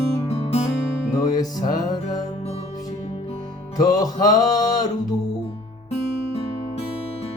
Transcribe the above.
너의 사랑 없이 더 하루도.